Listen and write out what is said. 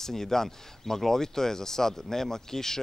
Poslednji dan maglovito je, za sad nema kiše.